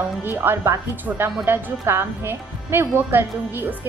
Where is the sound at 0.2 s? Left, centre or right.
Right.